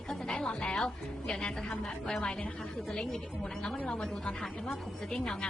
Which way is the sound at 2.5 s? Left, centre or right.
Centre.